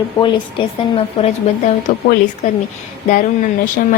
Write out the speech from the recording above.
Police સ્ટેશનમાં ફરજ બજાવતો police કર્મી દારૂના નશામાં.